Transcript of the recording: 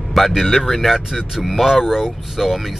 My delivery not till tomorrow, so I'm